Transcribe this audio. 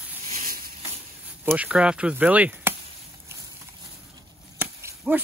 Bushcraft with Billy.